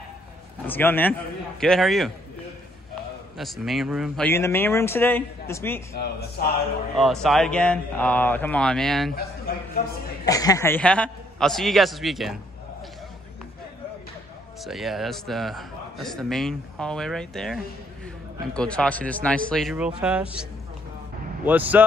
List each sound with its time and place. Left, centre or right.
0.7 s a man's voice: centre
3.3 s a man's voice: centre
5.9 s a man's voice: left
7.0 s a man's voice: centre
10.2 s a man's voice: centre
14.6 s a man's voice: centre
21.5 s a man's voice: centre